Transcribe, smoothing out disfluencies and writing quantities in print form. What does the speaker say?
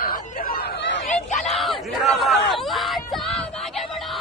जिंदाबाद।